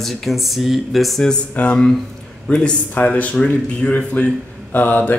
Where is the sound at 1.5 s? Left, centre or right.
Left.